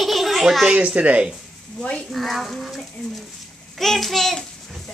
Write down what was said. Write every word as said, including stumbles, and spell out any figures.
What day is today? White Mountain and Griffin.